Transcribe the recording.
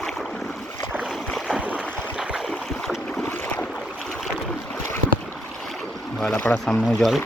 গয়লাপাড়ার সামনেও জল।